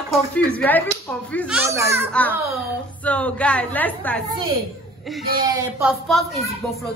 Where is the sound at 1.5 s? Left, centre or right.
Centre.